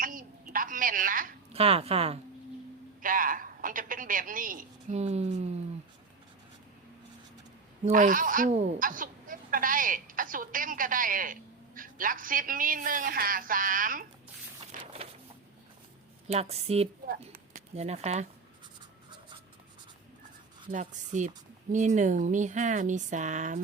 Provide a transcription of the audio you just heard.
มันดับแม่นนะ ค่ะค่ะ จ้ะมันจะเป็นแบบนี้ อืม หน่วยคู่ เอาสูตรเต็มก็ได้เอาสูตรเต็มก็ได้หลักสิบมี153 หลักสิบเดี๋ยวนะคะ หลักสิบมี1มี5มี3